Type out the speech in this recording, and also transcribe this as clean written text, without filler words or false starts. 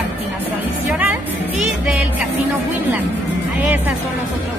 Cantina tradicional y del Casino Winland. Esas son los otros.